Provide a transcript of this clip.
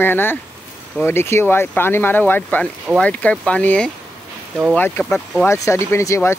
है ना। तो देखिए वाइट पानी मारा, वाइट पानी, वाइट का पानी है। तो वाइट कपड़ा, वाइट साड़ी पहनी चाहिए, वाइट।